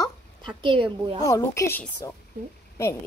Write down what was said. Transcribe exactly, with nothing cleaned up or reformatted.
다 깨면 뭐야? 어, 로켓이 있어. 응? 맨 위에.